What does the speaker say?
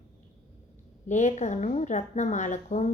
లేఖను రత్నమాల.